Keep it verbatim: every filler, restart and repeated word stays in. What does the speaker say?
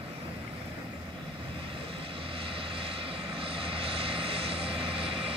(no speech)